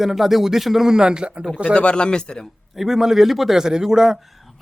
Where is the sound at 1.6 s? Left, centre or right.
Left.